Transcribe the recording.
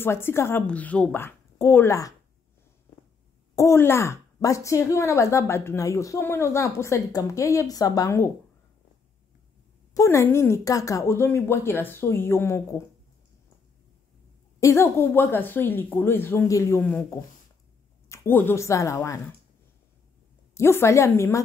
Fois tikaka buzoba, kola kola. Bachéri wana baza bato na yo. So omoni oza na mposa likambo, ke eyebisa bango. Mpo na nini kaka ozomibwakela soi yo moko? Eza okobwaka soi likolo, ezongeli yo moko. Oyo ozosala wana, yo Fally amema.